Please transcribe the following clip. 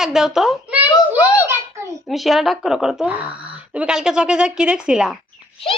ডাক দাও তো। তুমি শিয়ালা ডাক করো, করো তো। তুমি কালকে চকে যা কি দেখছিলা?